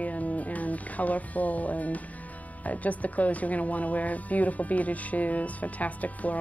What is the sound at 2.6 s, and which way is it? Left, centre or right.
Speech, left.